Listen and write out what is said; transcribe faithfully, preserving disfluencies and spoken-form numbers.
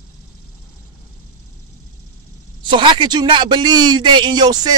So how could you not believe that in yourself?